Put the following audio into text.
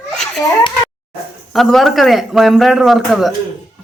ಅದು ವರ್ಕ್ ಅದೇ, embroidery work ಅದ.